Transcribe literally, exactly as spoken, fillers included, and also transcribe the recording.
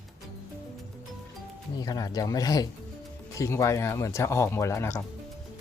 นี่ขนาดยังไม่ได้ ทิ้งไว้นะฮะเหมือนจะออกหมดแล้วนะครับ